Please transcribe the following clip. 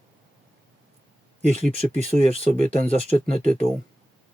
Jeśli przypisujesz sobie ten zaszczytny tytuł.